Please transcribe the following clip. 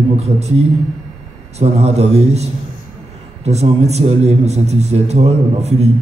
Demokratie. Es war ein harter Weg. Das mal mitzuerleben, ist natürlich sehr toll und auch für die